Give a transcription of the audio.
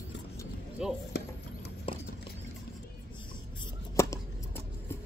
Go.